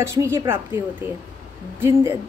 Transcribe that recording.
लक्ष्मी की प्राप्ति होती है। जिन।